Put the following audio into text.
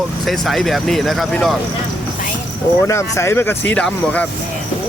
ใสๆแบบนี้นะครับ พี่น้อง น้ำใส โอ้น้ำใสมันก็สีดำบ่ครับ แม่ โอ